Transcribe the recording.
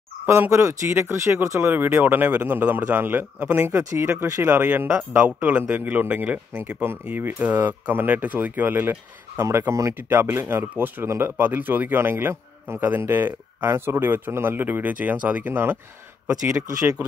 അപ്പോൾ നമുക്കൊരു ചീരകൃഷിയെക്കുറിച്ചുള്ളൊരു വീഡിയോ ഉടനെ വരുന്നുണ്ട് നമ്മുടെ ചാനലിൽ. അപ്പോൾ നിങ്ങൾക്ക് ചീരകൃഷിയിൽ അറിയേണ്ട ഡൗട്ടുകൾ എന്തെങ്കിലും ഉണ്ടെങ്കിൽ നിങ്ങൾക്കിപ്പം ഈ കമൻറ്റായിട്ട് ചോദിക്കുകയോ അല്ലെങ്കിൽ നമ്മുടെ കമ്മ്യൂണിറ്റി ടാബിൽ ഞാനൊരു പോസ്റ്റ് ഇടുന്നുണ്ട്. അപ്പോൾ അതിൽ ചോദിക്കുകയാണെങ്കിൽ നമുക്കതിന്റെ ആൻസർ കൂടി വെച്ചുകൊണ്ട് നല്ലൊരു വീഡിയോ ചെയ്യാൻ സാധിക്കുന്നതാണ്. അപ്പോൾ ചീരകൃഷിയെക്കുറിച്ച്.